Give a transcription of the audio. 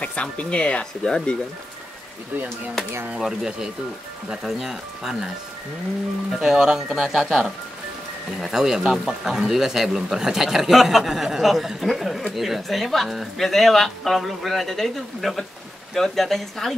Efek sampingnya ya. Bisa jadi kan. Itu yang luar biasa itu gatalnya panas. Kayak orang kena cacar. Ya nggak tahu ya, belum. Campak. Alhamdulillah saya belum pernah cacar ya. Gitu. Biasanya Pak, kalau belum pernah cacar itu dapat jatahnya sekali.